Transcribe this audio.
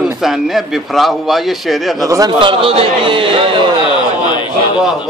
हुसैन ने बिफरा हुआ ये शेर गज़नफर तो देखिए।